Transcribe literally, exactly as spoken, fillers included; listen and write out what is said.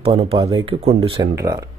பாதைக்கு கொண்டு சென்றார்.